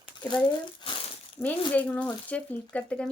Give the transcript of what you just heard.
এবারে মেন যেগুলো হচ্ছে ফ্লিপকার্ট থেকে আমি।